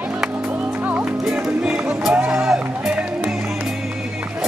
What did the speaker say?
Giving me the world.